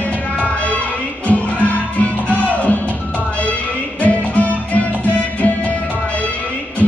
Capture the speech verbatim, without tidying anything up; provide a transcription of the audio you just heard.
Fulanito. D O S E.